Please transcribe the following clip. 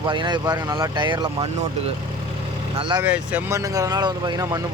பார்த்தீங்கன்னா இது பாருங்கள், நல்லா டயரில் மண் ஓட்டுது. நல்லாவே செம்மண்ணுங்கிறதுனால வந்து பார்த்தீங்கன்னா மண்.